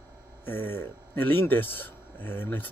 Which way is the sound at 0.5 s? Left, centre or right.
Left.